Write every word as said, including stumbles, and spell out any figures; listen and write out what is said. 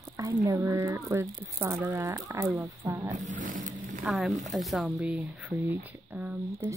I never would have thought of that. I love that. I'm a zombie freak. Um, this